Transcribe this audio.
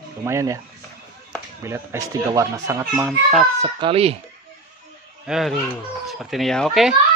Lumayan ya. Biled ice 3 warna sangat mantap sekali. Aduh, seperti ini ya. Oke.